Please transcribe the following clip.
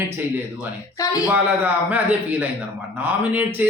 చేయలేదు అని. కానీ ఇవాళ ఆ అమ్మాయి అదే ఫీల్ అయింది అనమాట. నామినేట్.